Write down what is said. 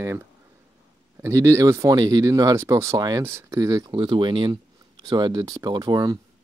Name. And he did. It was funny. He didn't know how to spell science because he's like Lithuanian, so I did spell it for him.